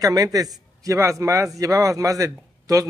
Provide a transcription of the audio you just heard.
Llevabas más de 2